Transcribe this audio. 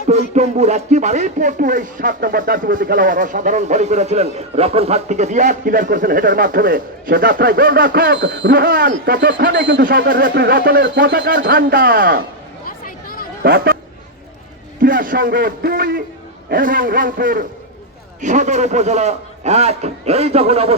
টইটম্বুর একেবারেই পটু এই 7 নম্বর জার্সিবতী খেলোয়াড় অসাধারণ ভলি করেছিলেন। রক্ষণ ভাগ থেকে রিয়াদ ক্লিয়ার করেছেন হেডের মাধ্যমে। সে যাত্রায় গোল রক্ষক রুহান, ততক্ষণে কিন্তু সরকার রেফারি রতনের পতাকার ঝান্ডা। ক্রীড়া সংঘ 2 এবং রংপুর সদর উপজেলা 1। এই যখন অবস্থা।